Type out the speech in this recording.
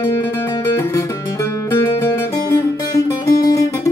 (no speech)